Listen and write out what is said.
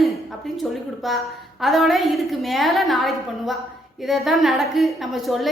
அப்படின்னு சொல்லி கொடுப்பா. அதோட இதுக்கு மேலே நாளைக்கு பண்ணுவாள். இதை தான் நடக்கு. நம்ம சொல்ல.